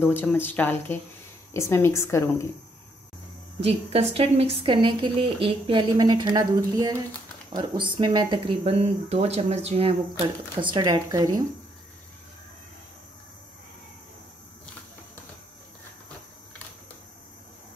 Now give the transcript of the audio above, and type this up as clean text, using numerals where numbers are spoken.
2 चम्मच डाल के इसमें मिक्स करूँगी। जी, कस्टर्ड मिक्स करने के लिए एक प्याली मैंने ठंडा दूध लिया है और उसमें मैं तकरीबन 2 चम्मच जो है वो कस्टर्ड ऐड कर रही हूँ।